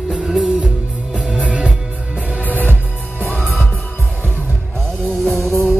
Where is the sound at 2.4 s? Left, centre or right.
Left.